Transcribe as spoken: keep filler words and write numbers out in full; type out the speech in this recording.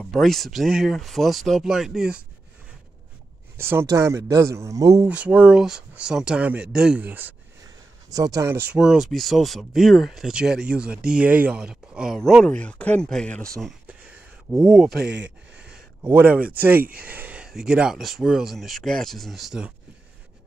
Abrasives in here for stuff like this. Sometimes it doesn't remove swirls, sometimes it does. Sometimes the swirls be so severe that you had to use a D A or a rotary or cutting pad or something, wool pad, or whatever it takes to get out the swirls and the scratches and stuff.